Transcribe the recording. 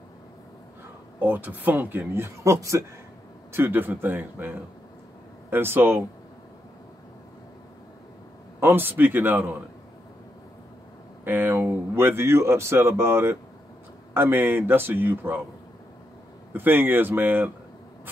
Or to funkin', you know what I'm saying? Two different things, man. And so I'm speaking out on it. And whether you're upset about it, I mean, that's a you problem. The thing is, man,